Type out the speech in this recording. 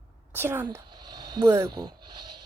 칠한다. 뭐야 이거?